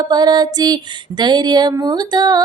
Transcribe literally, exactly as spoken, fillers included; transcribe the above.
పరచి ధైర్యముతో.